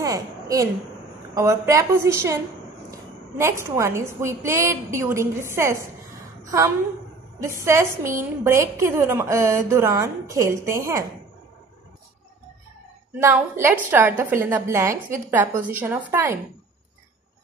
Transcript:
हैं। In our preposition. Next one is we play during recess. हम recess mean break के दौरान खेलते हैं। Now let's start the fill in the blanks with preposition of time.